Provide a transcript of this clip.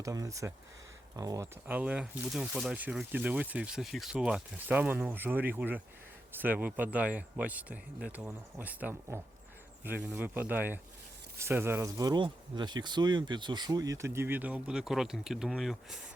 Там не це. От. Але будемо в подальші роки дивитися і все фіксувати. Там воно вже горіх уже все випадає. Бачите, де то воно? Ось там, о, вже він випадає. Все зараз беру, зафіксую, підсушу, і тоді відео буде коротеньке. Думаю,